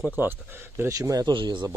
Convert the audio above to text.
Класна. До речі, в мене теж є.